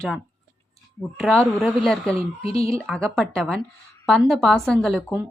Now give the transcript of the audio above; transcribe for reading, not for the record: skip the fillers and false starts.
உற்றார் உறவினர்களின் பிடியில் அகப்பட்டவன் பந்த பாசங்களுக்கும்.